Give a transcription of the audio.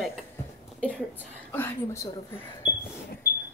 It hurts. Oh, I need my soda over here.